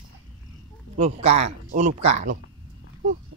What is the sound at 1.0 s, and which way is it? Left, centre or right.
Speech, centre.